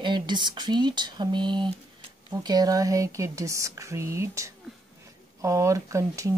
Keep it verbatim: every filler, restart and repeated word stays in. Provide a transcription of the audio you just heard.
Discrete हमें वो कह रहा है कि डिस्क्रीट और कंटिन्यूअस।